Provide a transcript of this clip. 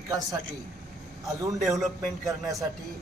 विकासासाठी अजून डेव्हलपमेंट करण्यासाठी.